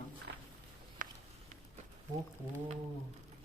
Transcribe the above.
ಓಹೋ.